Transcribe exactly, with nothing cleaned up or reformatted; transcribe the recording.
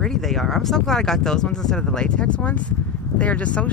Pretty they are. I'm so glad I got those ones instead of the latex ones. They are just so